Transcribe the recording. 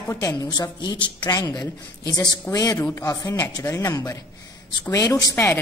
Hypotenuse of each triangle is a square root of a natural number. Square roots parallel.